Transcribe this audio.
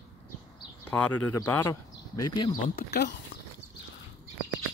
Potted it about maybe a month ago.